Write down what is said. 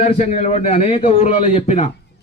ఆదర్శంగా నిలబడి అనేక ఊర్లలో చెప్పిన.